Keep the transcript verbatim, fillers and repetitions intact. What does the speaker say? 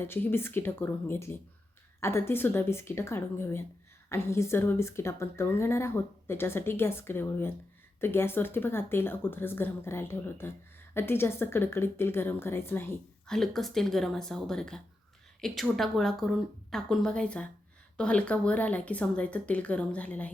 ही बिस्किटं करून घेतली. आता ती सुद्धा बिस्किटं काढून घेऊयात आणि ही सर्व बिस्किट आपण तळून घेणार आहोत. त्याच्यासाठी गॅसकडे वळूयात. तर गॅसवरती बघा तेल अगोदरच गरम करायला ठेवलं होतं. अति जास्त कडकडीत तेल गरम करायचं नाही, हलकंच तेल गरम असावं बरं का. एक छोटा गोळा करून टाकून बघायचा, तो हलका वर आला की समजायचं तेल गरम झालेलं आहे.